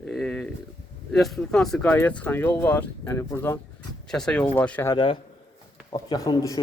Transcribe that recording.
Respublikansı qayaya çıxan yol var. Yəni buradan kəsə yol var şəhərə. Lap yaxın düşür.